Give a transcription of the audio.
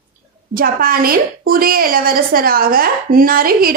ஜப்பானின் புதிய இளவரசராக நருஹிடோ.